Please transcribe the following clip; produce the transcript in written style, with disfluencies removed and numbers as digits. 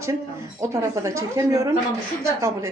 İçin o tarafa da çekemiyorum. Tamam, şurada. Kabul.